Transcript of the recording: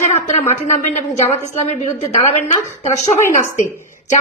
আপনারা মাঠে নামবেন না এবং জামাত ইসলামের বিরুদ্ধে দাঁড়াবেন না, তারা সবাই নাস্তিক।